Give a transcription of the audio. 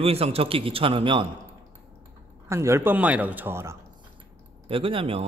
1분 이상 젓기 귀찮으면 한 10번만이라도 저어라. 왜 그러냐면.